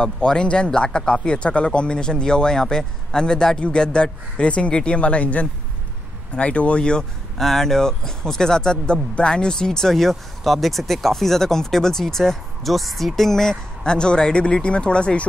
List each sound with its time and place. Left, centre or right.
0.0 s speech: centre
7.3 s speech: centre